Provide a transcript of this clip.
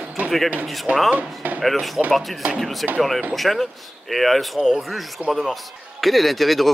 Toutes les gamines qui seront là, elles feront partie des équipes de secteur l'année prochaine et elles seront revues jusqu'au mois de mars. Quel est l'intérêt de